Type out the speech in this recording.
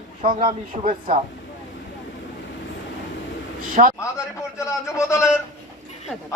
সংগ্রামী শুভেচ্ছা। মাদারীপুর জেলা যুবদলের।